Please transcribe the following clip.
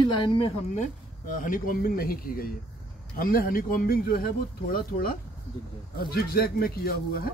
Line में हमने honeycombing नहीं की गई है। हमने हनीकॉम्बिंग जो है वो थोड़ा थोड़ा जिगजैग में किया हुआ है।